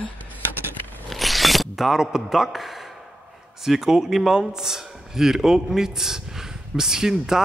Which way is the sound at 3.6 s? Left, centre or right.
Centre.